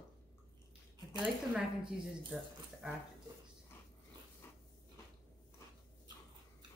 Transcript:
I feel like the mac and cheese is the aftertaste.